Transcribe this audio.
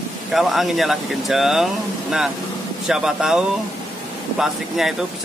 Kalau anginnya lagi kenceng, nah siapa tahu plastiknya itu bisa.